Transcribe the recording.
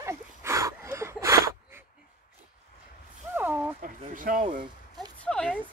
O, Słyszałem. Ale co? Ja jest.